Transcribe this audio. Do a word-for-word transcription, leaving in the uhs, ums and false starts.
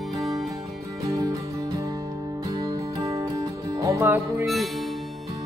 All my grief.